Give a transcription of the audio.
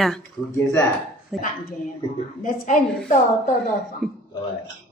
福建噻。那菜你到上。对。